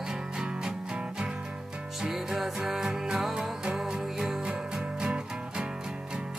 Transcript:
She doesn't know who you.